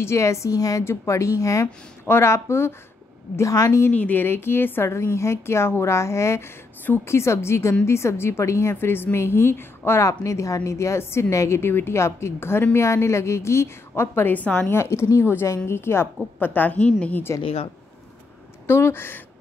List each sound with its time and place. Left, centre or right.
0.0 s a woman's voice: left
0.8 s a woman's voice: left
2.0 s a woman's voice: left
3.3 s a woman's voice: left
3.9 s speech: left
4.8 s a woman's voice: left
10.0 s a woman's voice: left
14.3 s a woman's voice: left
14.7 s a woman's voice: left
16.3 s a woman's voice: left
17.3 s a woman's voice: left
18.7 s speech: left